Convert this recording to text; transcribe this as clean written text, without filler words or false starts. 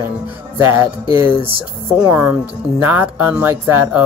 That is formed not unlike that